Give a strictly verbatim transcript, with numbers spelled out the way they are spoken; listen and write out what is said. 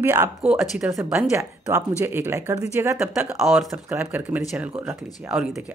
भी आपको अच्छी तरह से बन जाए तो आप मुझे एक लाइक कर दीजिएगा तब तक, और सब्सक्राइब करके मेरे चैनल को रख लीजिए। और ये देखिए।